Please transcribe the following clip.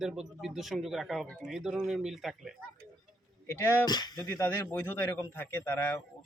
বিদ্যুৎ সংযোগ রাখা হবে কিনা এই ধরনের মিল থাকলে? এটা যদি তাদের বৈধতা এরকম থাকে, তারা।